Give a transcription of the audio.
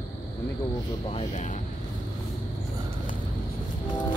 Let me go over by that.